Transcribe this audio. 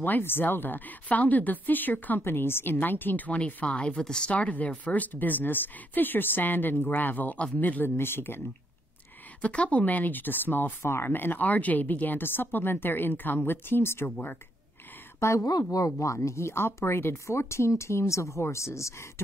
Wife Zelda founded the Fisher Companies in 1925 with the start of their first business, Fisher Sand and Gravel of Midland, Michigan. The couple managed a small farm, and R.J. began to supplement their income with Teamster work. By World War I, he operated 14 teams of horses to